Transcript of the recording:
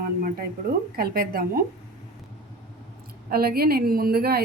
అనమాట. ఇప్పుడు కలిపేద్దాము. అలాగే నేను ముందుగా